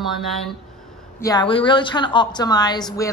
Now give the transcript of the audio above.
Moment. Yeah, we're really trying to optimize where